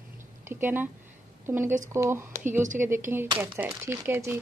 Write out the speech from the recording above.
ठीक है ना। तो मैंने कहा इसको यूज़ करके देखेंगे कैसा है, ठीक है जी।